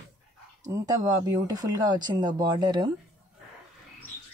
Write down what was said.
ఎంత బాగా బ్యూటిఫుల్గా వచ్చిందో బార్డర్.